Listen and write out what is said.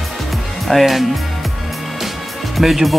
Ayan. Medyo